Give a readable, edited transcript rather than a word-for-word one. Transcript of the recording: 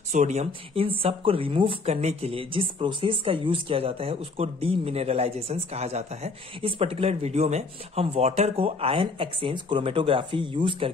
Sodium, इन सब को remove करने के लिए जिस प्रोसेस का यूज किया जाता है उसको डीमिनरलाइजेशन कहा जाता है। इस पर्टिकुलर वीडियो में हम वाटर को ion exchange chromatography use.